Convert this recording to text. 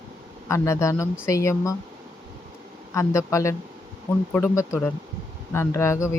அன்னதானம் செய்யம்மா. அந்த பலன் உன் குடும்பத்துடன் நன்றாகவே.